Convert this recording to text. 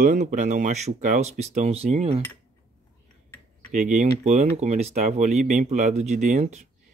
Pano para não machucar os pistãozinhos, né? Peguei um pano, como eles estavam ali, bem pro lado de dentro.